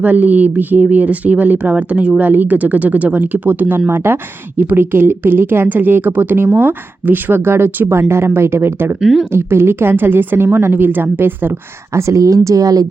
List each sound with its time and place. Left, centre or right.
0.0 s speech: right
9.0 s speech: centre
9.3 s a woman's voice: right
11.9 s speech: right